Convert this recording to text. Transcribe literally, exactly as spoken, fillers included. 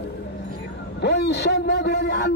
বৈষম্য বিরোধী।